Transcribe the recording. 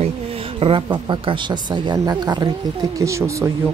Rapapakasha sayana karete kesho soyo.